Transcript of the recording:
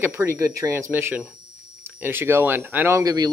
A pretty good transmission, and it should go in. I know I'm going to be